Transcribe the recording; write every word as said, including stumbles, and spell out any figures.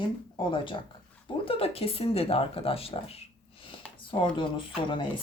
Olacak. Burada da kesin dedi arkadaşlar. Sorduğunuz soru neyse.